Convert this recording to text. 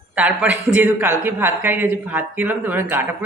তারপরে যেহেতু কালকে ভাত খাই, আজ ভাত খেলাম, তো মানে গাটা পুরো।